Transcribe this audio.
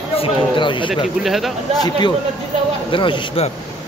سيبيون دراجي شباب. هذا كيقول له هذا سيبيون دراجي شباب.